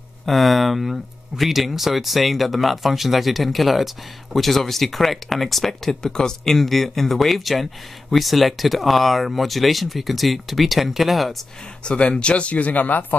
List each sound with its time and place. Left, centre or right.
0.2 s speech: centre
11.8 s speech: left